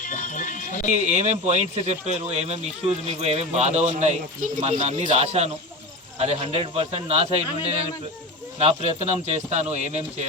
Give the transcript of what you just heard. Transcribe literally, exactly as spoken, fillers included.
ఏమేం పాయింట్స్ చెప్పారు, ఏమేం ఇష్యూస్, మీకు ఏమేం బాధ ఉన్నాయి, మన అన్ని రాశాను. అది హండ్రెడ్ పర్సెంట్ నా సైడ్ నుండి నేను ప్ర- నా ప్రయత్నం చేస్తాను ఏమేం చేయాలి.